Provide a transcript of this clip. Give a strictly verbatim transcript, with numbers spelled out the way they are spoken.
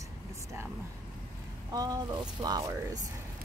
The stem. All those flowers.